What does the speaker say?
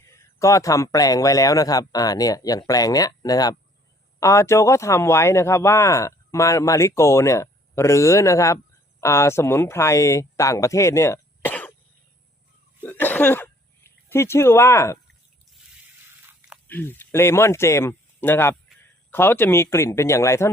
ก็ทำแปลงไว้แล้วนะครับเนี่ยอย่างแปลงเนี้ยนะครับ โจก็ทำไว้นะครับว่ามาริโกเนี่ยหรือนะครับ สมุนไพรต่างประเทศเนี่ย ที่ชื่อว่า เลมอนเจมนะครับ เขาจะมีกลิ่นเป็นอย่างไรท่าน